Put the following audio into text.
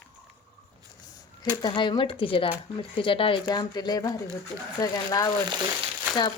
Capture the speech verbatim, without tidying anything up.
हे तर आहे मटकीची डाळ. मटकीच्या डाळीची आमटी लय भारी होते, सगळ्यांना आवडते.